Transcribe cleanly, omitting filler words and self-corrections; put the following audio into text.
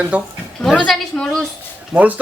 তো। মরুচ আনিস, মরুচ। মরুচ।